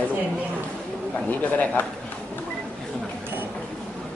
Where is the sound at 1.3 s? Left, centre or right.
Left.